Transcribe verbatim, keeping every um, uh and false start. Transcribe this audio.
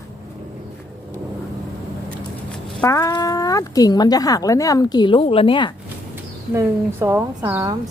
ป๊าดกิ่งมันจะหักแล้วเนี่ย มันกี่ลูกแล้วเนี่ย หนึ่งสองสาม